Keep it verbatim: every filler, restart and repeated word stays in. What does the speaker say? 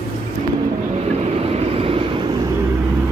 (no speech)